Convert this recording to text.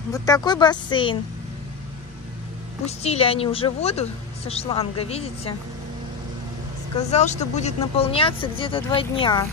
Вот такой бассейн. Пустили они уже воду со шланга, видите? Сказал, что будет наполняться где-то 2 дня.